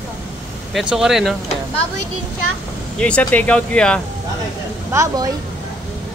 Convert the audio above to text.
Petso ka rin, no? Ayan. Baboy din siya. Yung isa take out kuya. Baboy.